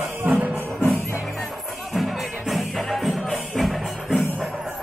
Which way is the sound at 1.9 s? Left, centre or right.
Centre.